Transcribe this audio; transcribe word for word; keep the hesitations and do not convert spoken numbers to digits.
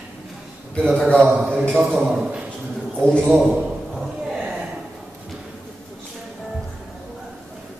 Byrja að taka Eric Clapton lag sem heitir Old Love.